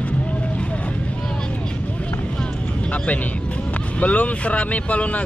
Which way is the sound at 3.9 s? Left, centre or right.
Left.